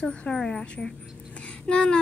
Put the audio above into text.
So sorry, Asher. No.